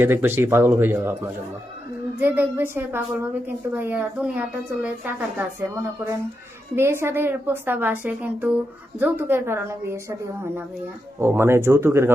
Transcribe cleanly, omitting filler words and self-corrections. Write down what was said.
দেখবে সেই পাগল হয়ে যাবে আপনার জন্য। যে দেখবে সে পাগল হবে, কিন্তু ভাইয়া দুনিয়াটা চলে টাকার কাছে। মনে করেন বিয়ে শাদীর প্রস্তাব আসে, কিন্তু যৌতুকের কারণে বিয়ে শাদী হয় না ভাইয়া। ও, মানে যৌতুকের।